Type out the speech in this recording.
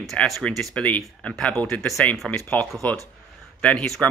To Esker in disbelief, and Pebble did the same from his parka hood. Then he scrambled.